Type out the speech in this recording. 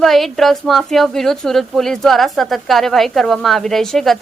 Drugs mafia વિરુદ્ધ Surat police દ્વારા સતત કાર્યવાહી કરવામાં આવી રહી છે. ગત